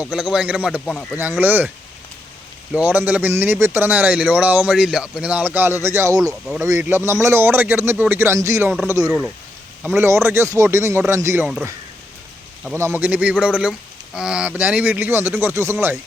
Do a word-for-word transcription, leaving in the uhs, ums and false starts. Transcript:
ലോക്കലൊക്കെ ഭയങ്കര മടുപ്പാണ്. അപ്പോൾ ഞങ്ങൾ ലോഡ് എന്തായാലും ഇന്നിനിപ്പോൾ ഇത്ര നേരമായില്ലേ, ലോഡാവാൻ വഴിയില്ല. പിന്നെ നാളെ കാലത്തേക്ക് ആവുള്ളൂ. അപ്പോൾ ഇവിടെ വീട്ടിൽ അപ്പോൾ നമ്മൾ ലോഡ് ഇറക്കിയെടുത്ത് ഇപ്പോൾ ഇവിടേക്ക് ഒരു അഞ്ച് കിലോമീറ്ററിന്റെ ദൂരമുള്ളൂ. നമ്മൾ ലോഡ് ഇറക്കിയ സ്പോട്ടിൽ നിന്ന് ഇങ്ങോട്ടൊരു അഞ്ച് കിലോമീറ്റർ. അപ്പോൾ നമുക്കിനിപ്പോൾ ഇവിടെ എവിടെയെങ്കിലും, അപ്പോൾ ഞാൻ ഈ വീട്ടിലേക്ക് വന്നിട്ടും കുറച്ച് ദിവസങ്ങളായി.